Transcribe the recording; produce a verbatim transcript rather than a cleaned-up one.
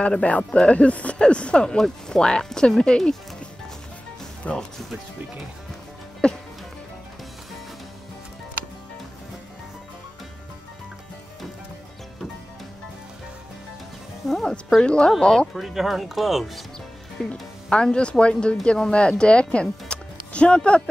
About those. Those don't look flat to me. Relatively speaking. Oh, it's pretty level. Yeah, pretty darn close. I'm just waiting to get on that deck and jump up.